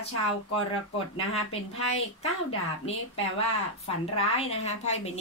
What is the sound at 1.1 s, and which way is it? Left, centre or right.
Speech, centre.